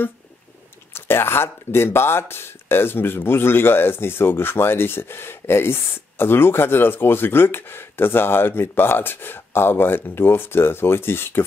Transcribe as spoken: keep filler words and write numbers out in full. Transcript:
Er hat den Bart, er ist ein bisschen wuseliger, er ist nicht so geschmeidig. Er ist, also Luke hatte das große Glück, dass er halt mit Bart arbeiten durfte, so richtig.